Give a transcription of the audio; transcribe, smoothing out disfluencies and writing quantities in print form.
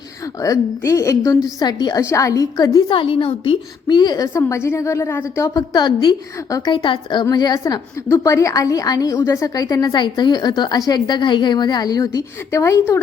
अगदी एक दोन दिवसासाठी अशी आली, कधीच आली नव्हती. मी संभाजीनगरला राहतो तेव्हा फक्त अगदी काही तास, म्हणजे असं ना, दुपारी आली आणि उद्या सकाळी त्यांना जायचंही होतं, अशी एकदा घाईघाईमध्ये आलेली होती. तेव्हाही थोडं.